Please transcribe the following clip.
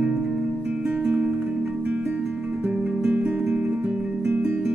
(no speech)